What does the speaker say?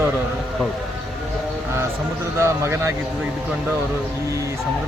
ಅವರು ಹೌದು. ಸಮುದ್ರದ ಮಗನಾಗಿದ್ದು ಇದ್ಕೊಂಡು ಅವರು ಈ ಸಮುದ್ರ.